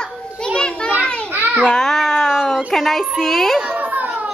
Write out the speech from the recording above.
Look at mine. Wow! Can I see?